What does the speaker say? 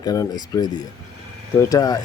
Canon spray দিয়ে। তো এটা।